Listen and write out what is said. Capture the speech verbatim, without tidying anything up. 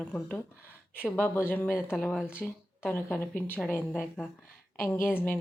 అనుకుంటూ శుభ భుజం మీద తలవాల్చి, తను కనిపించాడా ఇందాక ఎంగేజ్మెంట్?